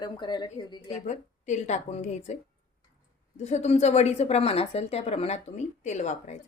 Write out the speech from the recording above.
गरम करायला ठेवलेली आहे. तेल टाकून घ्यायचं. जसं तुमचं वडीचं प्रमाण असेल त्या प्रमाणात तुम्ही तेल वापरायचं.